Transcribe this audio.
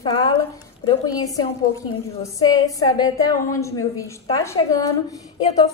Fala, para eu conhecer um pouquinho de você, saber até onde meu vídeo tá chegando. E eu tô